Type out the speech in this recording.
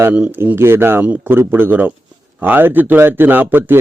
இங்கே நாம் குறிப்பிடுகிறோம். 1948.